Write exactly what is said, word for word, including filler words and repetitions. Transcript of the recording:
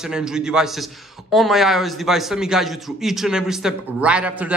And Android devices. On my iOS device, let me guide you through each and every step right after that.